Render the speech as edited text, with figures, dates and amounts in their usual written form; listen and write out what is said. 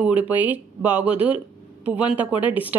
ఊడిపోయి బాగోదు, పువ్వంతా కూడా డిస్టర్బ్.